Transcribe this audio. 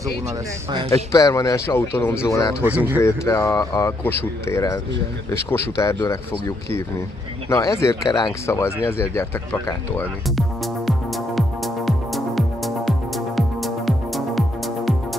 Zóna lesz. Egy permanens autonóm zónát hozunk létre a Kossuth téren, és Kossuth erdőnek fogjuk hívni. Na, ezért kell ránk szavazni, ezért gyertek plakátolni.